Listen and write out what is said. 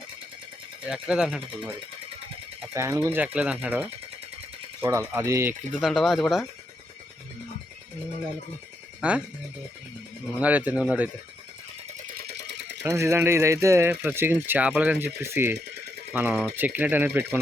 ఎక్కలేదు అంటున్నాడు ఇప్పుడు. మరి ఆ ఫ్యాన్ గురించి ఎక్కలేదు అంటున్నాడు, చూడాలి అది ఎక్కుద్ది అంటావా అది కూడా? ఉన్నాడైతే ఉన్నాడైతే. ఫ్రెండ్స్ ఇదండి, ఇదైతే ప్రత్యేకించి చేపలు అని చెప్పేసి మనం చెక్కినట్టు అనేది పెట్టుకున్నాం.